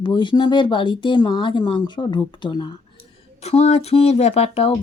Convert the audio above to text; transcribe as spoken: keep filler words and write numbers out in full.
বৈষ্ণবের বাড়িতে মাছ মাংস ঢুকতো না। ছোঁয়াছুঁয়ির ব্যাপারটাও।